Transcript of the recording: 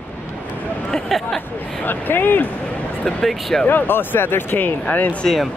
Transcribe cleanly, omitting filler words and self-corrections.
Kane! It's the big show. Yep. Oh, Seth, there's Kane. I didn't see him.